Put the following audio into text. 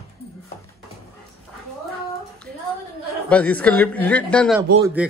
बस इसका लिफ्ट ना ना वो देख।